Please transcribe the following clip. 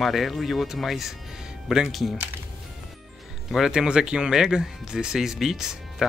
Amarelo e o outro mais branquinho. Agora temos aqui um Mega 16 bits, tá?